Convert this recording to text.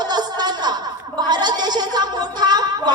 असताना भारत देशाचा मोठा.